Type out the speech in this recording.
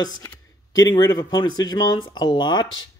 Just getting rid of opponent's Digimons a lot.